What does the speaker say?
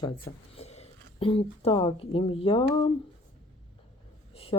Так, ім'я.